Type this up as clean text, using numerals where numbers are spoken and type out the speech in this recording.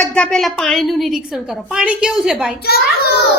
બધા પહેલા પાણીનું નિરીક્ષણ કરો. પાણી કેવું છે ભાઈ?